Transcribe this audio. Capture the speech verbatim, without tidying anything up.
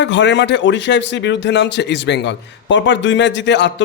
ঘরের মাঠে ওড়িশা এফসির বিরুদ্ধে নামছে ইস্টবেঙ্গল। পরপর দুই ম্যাচ জিতে আত্ম।